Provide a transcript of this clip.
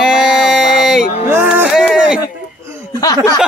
Hey! Hey!